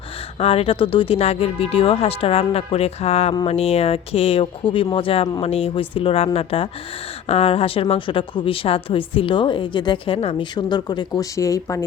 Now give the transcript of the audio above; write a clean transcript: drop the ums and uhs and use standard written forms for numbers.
আর এটা তো 2 দিন আগের ভিডিও। হাঁসটা রান্না করে মানে খেয়ে খুবই মজা মানে হয়েছিল রান্নাটা। আর হাঁসের মাংসটা খুবই স্বাদ হয়েছিল। এই যে দেখেন আমি সুন্দর করে কষিয়ে এই পানি।